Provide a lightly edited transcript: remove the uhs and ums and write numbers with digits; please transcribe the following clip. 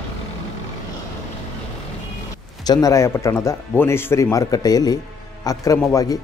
ಚನ್ನರಾಯಪಟ್ಟಣದ ಭುವನೇಶ್ವರಿ ಮಾರುಕಟ್ಟೆಯಲ್ಲಿ ಅಕ್ರಮವಾಗಿ